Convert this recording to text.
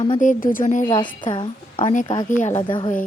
আমাদের দুজনের রাস্তা অনেক আগেই আলাদা হয়ে।